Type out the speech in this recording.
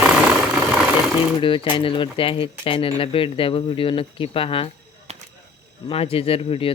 त्याचे व्हिडिओ चॅनलवरती आहेत. चॅनलला भेट द्या व व्हिडिओ नक्की पहा. माझे जर व्हिडिओ.